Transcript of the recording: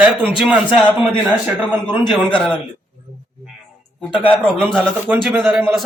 साहेब, तुमची माणसं आतमध्ये ना शटर बंद करून जेवण करायला लागले. कुठं काय प्रॉब्लेम झाला तर कोण जिम्मेदार आहे मला?